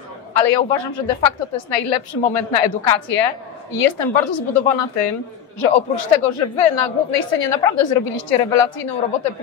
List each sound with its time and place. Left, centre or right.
0.3 s a woman's voice: left